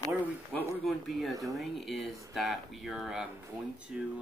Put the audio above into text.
What we're going to be doing is that we are going to